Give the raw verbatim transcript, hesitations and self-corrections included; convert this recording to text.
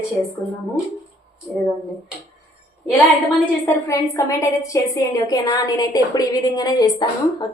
చేసుకుందాము. ఇదిగోండి, ఇలా ఎంతమంది చేస్తారు ఫ్రెండ్స్? కమెంట్ అయితే చేసేయండి, ఓకేనా? నేనైతే ఎప్పుడు ఈ విధంగానే చేస్తాను.